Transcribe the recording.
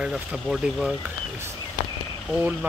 Of the bodywork is all.